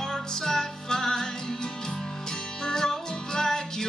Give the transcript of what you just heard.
Hearts I find broke like.